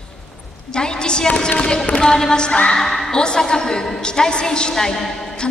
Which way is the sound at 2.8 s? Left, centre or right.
Centre.